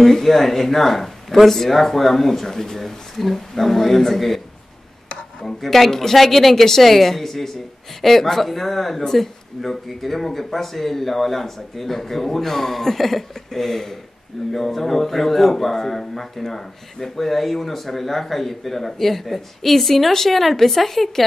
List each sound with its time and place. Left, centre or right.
0.2 s speech: centre
5.6 s speech: centre
6.5 s speech: centre